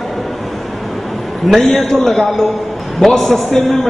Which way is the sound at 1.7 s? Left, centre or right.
Centre.